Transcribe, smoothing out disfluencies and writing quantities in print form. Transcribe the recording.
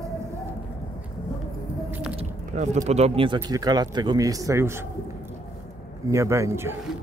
Prawdopodobnie za kilka lat tego miejsca już nie będzie.